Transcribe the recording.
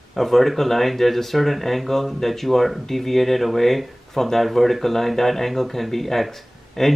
A vertical line, there's a certain angle that you are deviated away from that vertical line. That angle can be x.